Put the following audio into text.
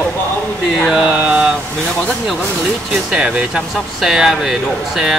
Thì mình đã có rất nhiều các clip chia sẻ về chăm sóc xe, về độ xe.